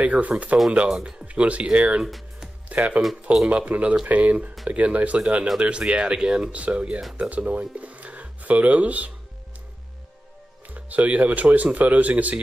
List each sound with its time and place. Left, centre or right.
0.0 s speech: right
0.7 s speech: centre
10.7 s speech: right